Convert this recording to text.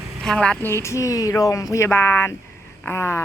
ทางลัดนี้ที่โรงพยาบาล